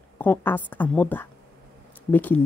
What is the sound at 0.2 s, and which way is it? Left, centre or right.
A woman's voice, centre.